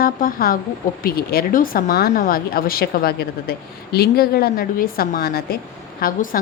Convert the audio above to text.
ಹಾಗೂ ಒಪ್ಪಿಗೆ ಎರಡೂ ಸಮಾನವಾಗಿ ಅವಶ್ಯಕವಾಗಿರುತ್ತದೆ. ಲಿಂಗಗಳ ನಡುವೆ ಸಮಾನತೆ ಹಾಗೂ.